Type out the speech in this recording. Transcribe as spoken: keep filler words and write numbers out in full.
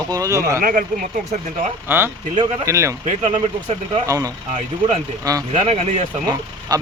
ఒక్కో రోజు మనం అన్నం కలుపుకుని మొత్తం ఒకసారి తింటావా? ఆ? తినలేవు కదా. తినలేము. ప్లేట్లో అన్నం పెట్టుకు ఒకసారి తింటావా? అవును. ఆ, ఇది కూడా అంతే. ఆ. నిదానంగా అన్ని చేస్తాము. ఆ.